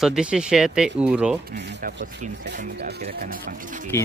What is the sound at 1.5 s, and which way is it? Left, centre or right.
Speech, right.